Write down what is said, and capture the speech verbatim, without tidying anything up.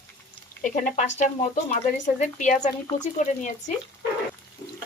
এখানে পাঁচটার মতো মাঝারি সাইজের পেঁয়াজ আমি কুচি করে নিয়েছি।